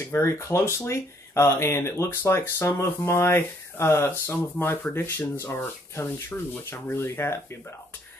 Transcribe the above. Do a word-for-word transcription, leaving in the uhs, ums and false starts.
Very closely, uh, and it looks like some of my uh, some of my predictions are coming true, which I'm really happy about.